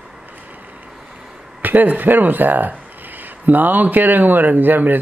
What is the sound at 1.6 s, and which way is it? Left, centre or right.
Speech, right.